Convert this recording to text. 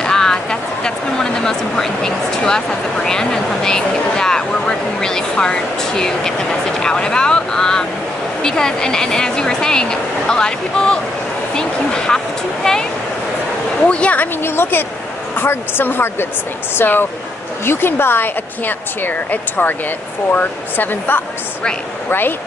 That's been one of the most important things to us as a brand, and something that we're working really hard to get the message out about. Because, and as you were saying, a lot of people think you have to pay. Well, yeah, I mean, you look at some hard goods things. So you can buy a camp chair at Target for $7. Right. Right?